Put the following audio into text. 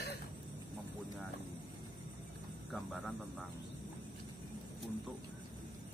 Mempunyai gambaran tentang untuk.